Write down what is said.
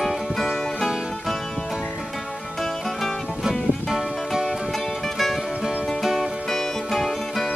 (no speech)